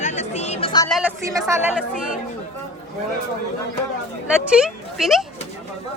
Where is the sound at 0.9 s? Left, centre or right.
Centre.